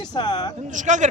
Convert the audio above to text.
Hinduşka.